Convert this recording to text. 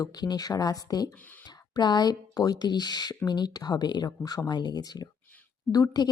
দক্ষিণেশ্বর আসতে প্রায় 35 মিনিট হবে এরকম সময় লেগেছিল। দূর থেকে।